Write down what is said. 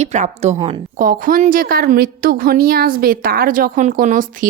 প্রাপ্ত হন। কখন যে কার মৃত্যু ঘনিয়ে আসবে তার যখন কোনো স্থির।